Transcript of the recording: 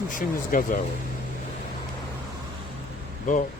Się nie zgadzało. Bo